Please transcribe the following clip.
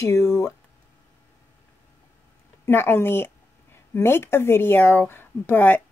To not only make a video, but